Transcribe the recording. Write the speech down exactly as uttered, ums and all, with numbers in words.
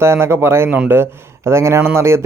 എന്നൊക്കെ പറയുന്നുണ്ട്. അതെങ്ങനെയാണെന്ന് അറിയത്തില്ല.